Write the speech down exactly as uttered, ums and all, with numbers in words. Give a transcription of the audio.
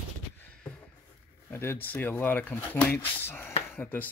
I did see a lot of complaints that this